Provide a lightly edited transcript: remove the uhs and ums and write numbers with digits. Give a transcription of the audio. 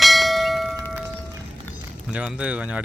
இங்கே வந்து கொஞ்சம்.